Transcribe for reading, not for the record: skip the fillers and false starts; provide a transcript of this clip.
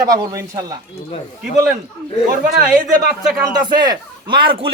সেবা করবো ইনশাল্লাহ। কি বলেন, করবো না? এই যে বাচ্চা কান্দাছে মার কুলে।